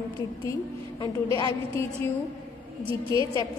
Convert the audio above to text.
Preeti and today I will teach you GK chapter.